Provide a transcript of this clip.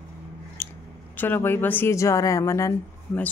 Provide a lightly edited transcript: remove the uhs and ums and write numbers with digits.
चलो भाई बस ये जा रहा है मनन, मैं।